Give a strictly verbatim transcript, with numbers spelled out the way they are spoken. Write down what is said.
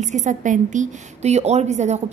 के साथ पहनती तो ये और भी ज़्यादा।